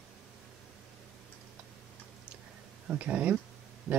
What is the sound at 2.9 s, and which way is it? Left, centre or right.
Speech, right.